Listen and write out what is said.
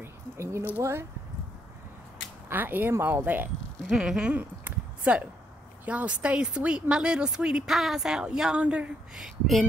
And you know what? I am all that. So, y'all stay sweet, my little sweetie pies out yonder. In